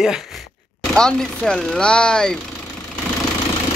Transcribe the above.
Yeah. And it's alive.